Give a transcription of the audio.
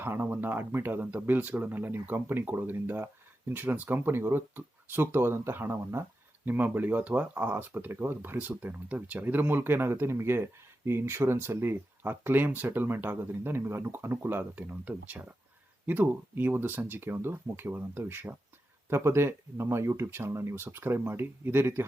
ಹಣವನ್ನು, ಅಡ್ಮಿಟ್ ಆದಂಥ ಬಿಲ್ಸ್ಗಳನ್ನೆಲ್ಲ ನೀವು ಕಂಪನಿ ಕೊಡೋದ್ರಿಂದ ಇನ್ಶೂರೆನ್ಸ್ ಕಂಪನಿಗವರು ಸೂಕ್ತವಾದಂಥ ಹಣವನ್ನು ನಿಮ್ಮ ಬಳಿಯೋ ಅಥವಾ ಆ ಆಸ್ಪತ್ರೆಗೋ ಅದು ಭರಿಸುತ್ತೆ ಅನ್ನುವಂಥ ವಿಚಾರ. ಇದರ ಮೂಲಕ ಏನಾಗುತ್ತೆ, ನಿಮಗೆ ಈ ಇನ್ಶೂರೆನ್ಸಲ್ಲಿ ಆ ಕ್ಲೇಮ್ ಸೆಟಲ್ಮೆಂಟ್ ಆಗೋದ್ರಿಂದ ನಿಮಗೆ ಅನುಕೂಲ ಆಗುತ್ತೆ ಅನ್ನುವಂಥ ವಿಚಾರ. ಇದು ಈ ಒಂದು ಸಂಚಿಕೆಯ ಒಂದು ಮುಖ್ಯವಾದಂಥ ವಿಷಯ. ತಪ್ಪದೇ ನಮ್ಮ ಯೂಟ್ಯೂಬ್ ಚಾನಲ್ನ ನೀವು ಸಬ್ಸ್ಕ್ರೈಬ್ ಮಾಡಿ. ಇದೇ ರೀತಿ.